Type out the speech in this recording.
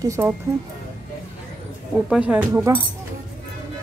की शॉप है, ऊपर शायद होगा।